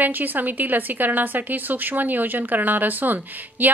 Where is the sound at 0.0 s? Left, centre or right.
Right.